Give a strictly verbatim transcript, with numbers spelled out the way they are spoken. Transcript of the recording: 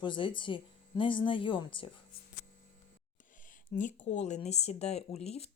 Позиції незнайомців. Ніколи не сідай у ліфт.